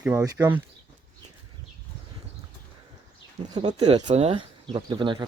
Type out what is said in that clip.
Małe śpią. No chyba tyle, co nie? Dla.